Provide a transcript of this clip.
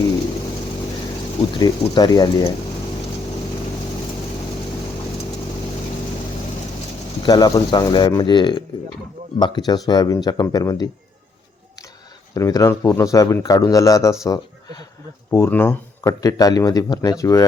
उतारी आली आहे. पिकाला पण चांगले आहे, म्हणजे बाकीच्या सोयाबीनच्या कम्पेअरमध्ये. तर मित्रांनो, पूर्ण सोयाबीन काढून झालं, आता पूर्ण कट्टे टालीमध्ये भरण्याची वेळ.